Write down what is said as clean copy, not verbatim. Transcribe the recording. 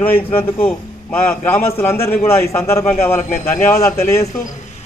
నిర్వహించినందుకు మా గ్రామస్తులందరినీ కూడా ఈ సందర్భంగా వాళ్ళకి నేను ధన్యవాదాలు తెలియజేస్తూ.